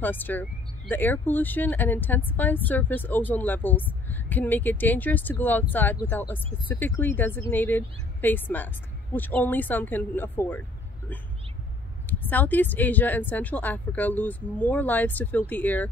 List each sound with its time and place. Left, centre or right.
0.0 s speech: centre
12.1 s speech: centre